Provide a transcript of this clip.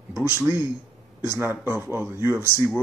Bruce Lee is not of the UFC.